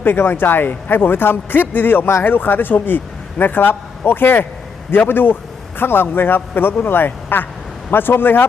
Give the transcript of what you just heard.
เป็นกำลังใจให้ผมไปทำคลิปดีๆออกมาให้ลูกค้าได้ชมอีกนะครับ โอเค เดี๋ยวไปดูข้างหลังผมเลยครับ เป็นรถรุ่นอะไรอ่ะมาชมเลยครับ